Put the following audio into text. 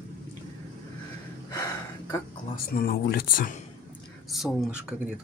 Как классно на улице. Солнышко где-то.